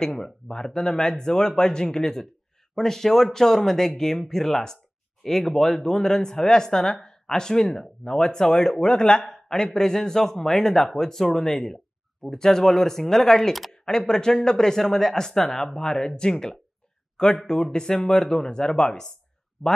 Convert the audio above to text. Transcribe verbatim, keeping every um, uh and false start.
बॅटिंगमुळे भारतानं मॅच जवळपास जिंकलीच होती, पण शेवटच्या ओव्हरमध्ये गेम फिरला असता. एक बॉल दोन रन्स हवे असताना अश्विननं नवाजचा वाईड ओळखला आणि presence of mind दाखवत सोडूनही दिला. पुढच्याच बॉलवर सिंगल काढली आणि प्रचंड प्रेशरमध्ये असताना भारत जिंकला. Cut to December दोन हजार बावीस.